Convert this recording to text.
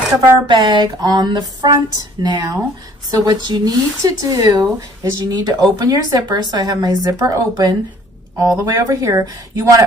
Of our bag on the front now. So what you need to do is you need to open your zipper. So I have my zipper open all the way over here. You want to